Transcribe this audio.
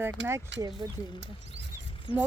જરાક નાખીએ બધી.